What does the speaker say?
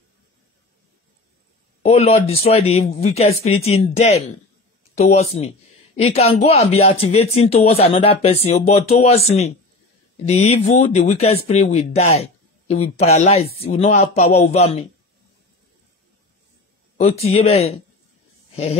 Oh Lord, destroy the wicked spirit in them towards me. It can go and be activating towards another person, but towards me, the evil, the wicked spirit will die. It will paralyze. It will not have power over me. Ó ti yé bẹ́ẹ̀.